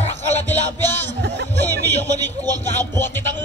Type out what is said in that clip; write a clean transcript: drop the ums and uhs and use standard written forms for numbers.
Karakal a tilapia. Ini yang manikwa ka, abot itang.